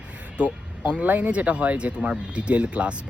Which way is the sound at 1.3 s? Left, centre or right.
Right.